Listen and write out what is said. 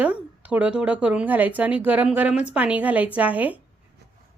थोडं थोडं करून घालायचं आणि गरम गरमच पाणी घालायचं आहे.